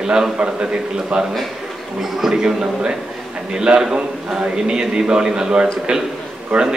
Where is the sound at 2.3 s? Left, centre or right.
Centre.